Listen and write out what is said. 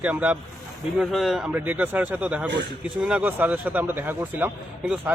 আমরা বিভিন্ন সময় আমরা ডিরেক্টর স্যারের সাথেও দেখা করছি। কিছুদিন আগে স্যারের সাথে আমরা দেখা করছিলাম, কিন্তু স্যার।